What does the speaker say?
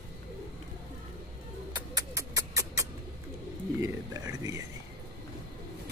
ये बैठ गई है जी।